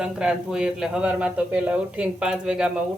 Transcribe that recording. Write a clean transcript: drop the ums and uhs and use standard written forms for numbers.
સંક્રાંત હોય એટલે સવારમાં તો પહેલાં ઉઠીને 5 વાગ્યામાં.